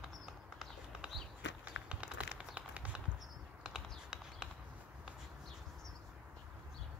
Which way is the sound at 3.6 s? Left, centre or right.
Centre.